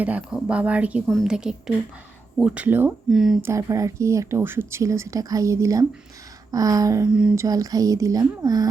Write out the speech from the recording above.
দেখো বাবা আর কি ঘুম থেকে একটু উঠলো, তারপর আর কি একটা ওষুধ ছিল সেটা খাইয়ে দিলাম আর জল খাইয়ে দিলাম।